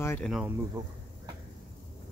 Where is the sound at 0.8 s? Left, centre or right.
Centre.